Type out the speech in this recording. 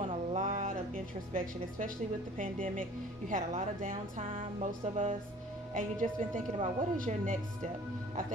A lot of introspection, especially with the pandemic. You had a lot of downtime, most of us, and you've just been thinking about what is your next step. I